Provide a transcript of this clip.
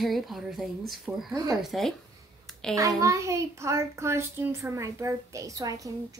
Harry Potter things for her birthday. And I got a Harry Potter costume for my birthday so I can